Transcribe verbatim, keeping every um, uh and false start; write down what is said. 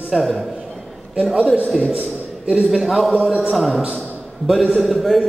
Seven. In other states, it has been outlawed at times, but is at the very